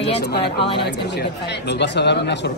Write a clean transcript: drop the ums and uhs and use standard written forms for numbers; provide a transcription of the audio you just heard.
But all I know is going to be a good fight. Nos vas a dar una sorpresa.